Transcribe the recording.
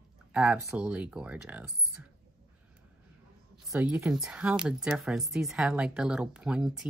Absolutely gorgeous. So you can tell the difference. These have like the little pointy